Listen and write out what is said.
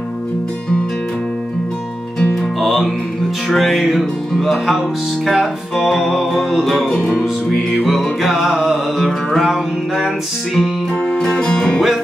On the trail the house cat follows, we will gather round and see. With